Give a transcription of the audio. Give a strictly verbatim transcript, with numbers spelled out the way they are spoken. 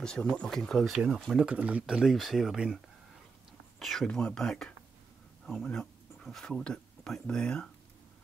Obviously, I'm not looking closely enough. I mean, look at the, the leaves here have been shred right back. I'm going to fold it back there.